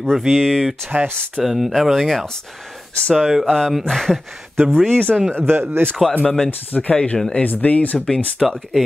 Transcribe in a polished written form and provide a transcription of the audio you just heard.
Review, test and everything else. So the reason that it's quite a momentous occasion is these have been stuck